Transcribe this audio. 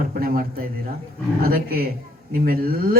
ಅರ್ಪಣೆ ಮಾಡ್ತಾ ಇದ್ದೀರಾ. ಅದಕ್ಕೆ ನಿಮ್ಮೆಲ್ಲ.